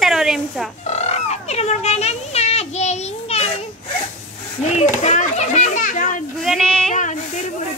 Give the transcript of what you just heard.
ஒரே நிமிஷம். திருமுருகன் அண்ணா ஜெயிங்கள். குகனே.